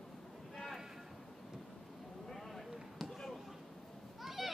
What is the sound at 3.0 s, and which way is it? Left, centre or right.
Basketball bounce, centre.